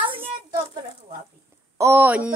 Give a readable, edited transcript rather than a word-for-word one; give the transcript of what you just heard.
Hlavne do hlavy. O.